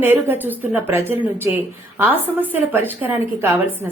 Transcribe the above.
నేరుగా చూస్తున్న ప్రజల నుంచే ఆ సమస్యల పరిష్కారానికి కావలసిన.